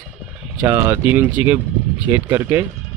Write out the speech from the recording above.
3 इंची के छेद करके।